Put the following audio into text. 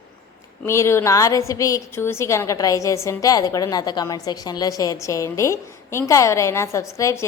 మీరు నా రెసిపీ చూసి కనుక ట్రై చేస్తుంటే అది కూడా నాతో కామెంట్ సెక్షన్లో షేర్ చేయండి. ఇంకా ఎవరైనా సబ్స్క్రైబ్